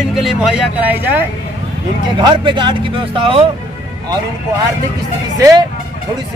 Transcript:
इनके लिए मुहैया कराई जाए, इनके घर पे गार्ड की व्यवस्था हो और इनको आर्थिक स्थिति से थोड़ी सी।